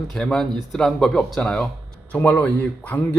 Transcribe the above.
개만 있으라는 법이 없잖아요. 정말로 이 관계.